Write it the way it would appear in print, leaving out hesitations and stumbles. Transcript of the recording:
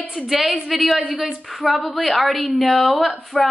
Today's video, as you guys probably already know from